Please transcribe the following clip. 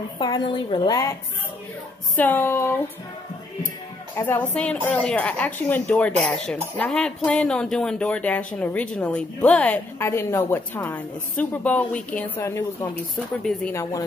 Finally relaxed. So, as I was saying earlier, I actually went DoorDashing. And I had planned on doing DoorDashing originally, but I didn't know what time. It's Super Bowl weekend, so I knew it was going to be super busy, and I wanted